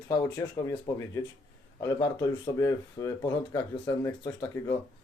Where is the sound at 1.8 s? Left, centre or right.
Centre.